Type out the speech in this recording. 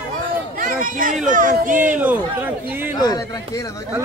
Tranquilo, tranquilo, tranquilo. Dale, tranquilo, no.